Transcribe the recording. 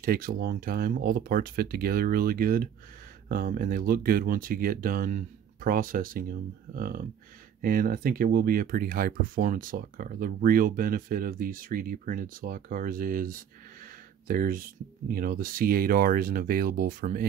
Takes a long time. All the parts fit together really good, and they look good once you get done processing them. And I think it will be a pretty high performance slot car. The real benefit of these 3D printed slot cars is there's, you know, the C8R isn't available from